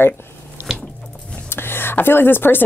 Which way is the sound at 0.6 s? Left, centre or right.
Right.